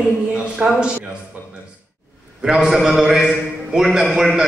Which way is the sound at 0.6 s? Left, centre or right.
Centre.